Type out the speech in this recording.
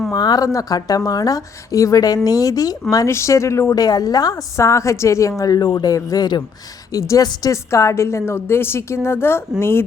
മാറുന്ന ഘട്ടമാണ്. ഇവിടെ നീതി മനുഷ്യരിലൂടെയല്ല, സാഹചര്യങ്ങളിലൂടെ വരും. ഈ ജസ്റ്റിസ് കാർഡിൽ നിന്ന് ഉദ്ദേശിക്കുന്നത് നീതി.